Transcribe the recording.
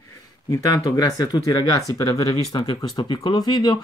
Intanto grazie a tutti ragazzi per aver visto anche questo piccolo video.